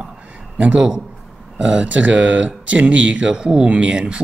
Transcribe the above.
能够这个建立一个互勉。